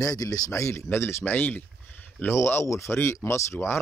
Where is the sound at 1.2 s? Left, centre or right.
Left.